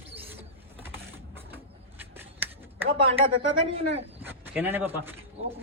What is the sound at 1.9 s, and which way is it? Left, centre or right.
Finger snapping, centre.